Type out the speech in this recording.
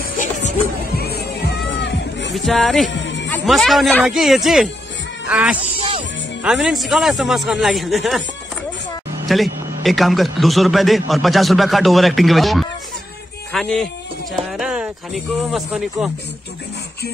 बिचारी मस्काउने होला कि यो चाहिँ। आस, हामीले पनि सिकाउला यस्तो मस्काउनु लागि। चले एक काम कर, 200 रुपए दे और 50 रुपए काट ओवर एक्टिंग के वजह। खाने बिचरा, खानेको मस्काउनेको।